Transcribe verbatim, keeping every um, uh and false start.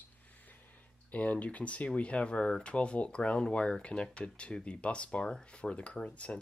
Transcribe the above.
And you can see we have our twelve volt ground wire connected to the bus bar for the current sensor.